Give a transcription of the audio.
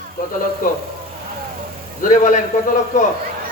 কত লক্ষ? জোরে বলেন, কত লক্ষ?